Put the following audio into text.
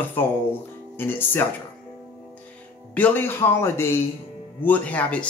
And etc. Billie Holiday would have it.